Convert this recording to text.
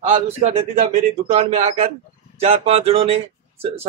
आज उसका नतीजा मेरी दुकान में आकर 4-5 जनों ने।